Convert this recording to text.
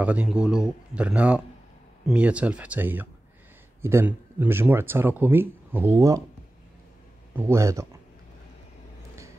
غادي نقولوا درنا 100,000 حتى هي. إذا المجموع التراكمي هو هذا.